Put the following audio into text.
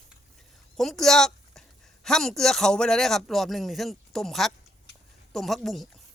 ผมเกลือ ห้ำเกลือเขาไปแล้วเด้ครับ รอบหนึ่งนี่ทั้งต้มผัก ต้มผักบุ้ง